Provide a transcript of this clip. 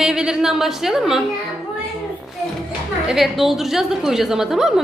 Meyvelerinden başlayalım mı? Evet, dolduracağız da koyacağız ama, tamam mı?